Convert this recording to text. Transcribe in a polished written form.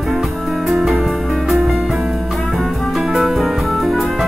(no speech)